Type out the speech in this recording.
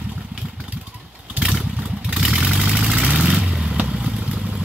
(no speech)